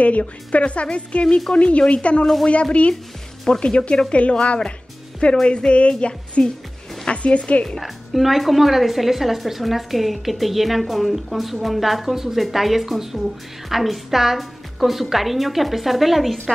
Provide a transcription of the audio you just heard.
Serio. Pero ¿sabes qué, mi Connie? Yo ahorita no lo voy a abrir porque yo quiero que lo abra. Pero es de ella, sí. Así es que no hay como agradecerles a las personas que te llenan con su bondad, con sus detalles, con su amistad, con su cariño, que a pesar de la distancia.